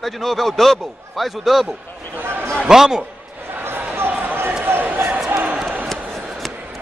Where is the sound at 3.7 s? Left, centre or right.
Right.